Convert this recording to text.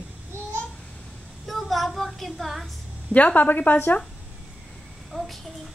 No, बाबा के पास। जाओ पापा के पास जाओ। ओके।